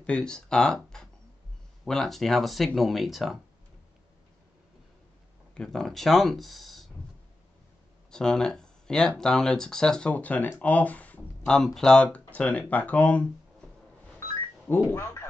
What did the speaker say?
Boots up, we'll actually have a signal meter. Give that a chance. Turn it, yeah, download successful. Turn it off, unplug, turn it back on. Ooh.